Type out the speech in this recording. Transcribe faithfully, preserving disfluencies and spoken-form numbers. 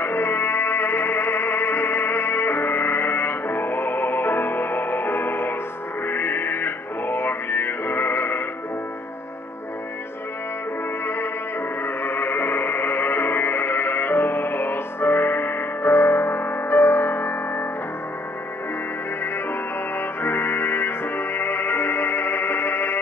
Nostri Domine. Miserere nostri.